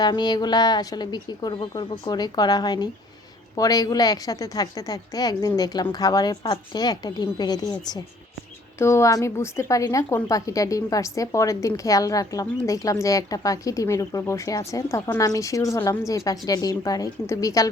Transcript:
আমি এগুলা আসলে বিক্রি করব করব করে করা হয়নি। পরে এগুলো একসাথে থাকতে থাকতে একদিন দেখলাম খাবারের পাত্রে একটা ডিম পেড়ে দিয়েছে। তো আমি বুঝতে পারি না কোন পাখিটা ডিম পারছে। পরের দিন খেয়াল রাখলাম, দেখলাম যে একটা পাখি ডিমের উপর বসে আছে। তখন আমি শিওর হলাম যে এই পাখিটা ডিম পাড়ে। কিন্তু বিকাল।